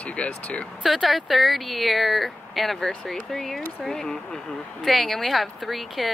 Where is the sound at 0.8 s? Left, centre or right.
Centre.